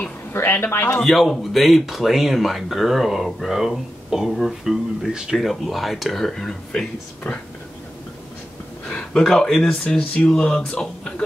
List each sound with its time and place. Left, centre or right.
0.3 s speech: left
1.0 s speech: centre
8.8 s speech: centre